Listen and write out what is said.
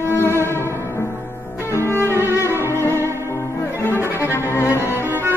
(no speech)